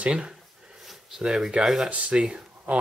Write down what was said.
In. So there we go, that's the